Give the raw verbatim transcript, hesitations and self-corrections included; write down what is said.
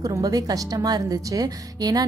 ரொம்பவே கஷ்டமாக இருந்துச்சு. ஏன்னா